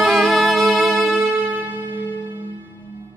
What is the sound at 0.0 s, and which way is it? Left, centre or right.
Music, centre.